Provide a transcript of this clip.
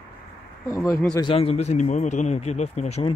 Aber ich muss euch sagen, so ein bisschen die Mulme drin, läuft mir da schon.